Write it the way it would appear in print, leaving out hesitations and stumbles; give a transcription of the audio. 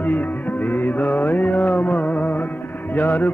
হৃদয় আমার যার।